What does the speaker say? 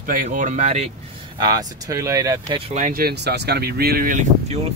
Speed automatic. It's a 2-litre petrol engine, so it's going to be really, really fuel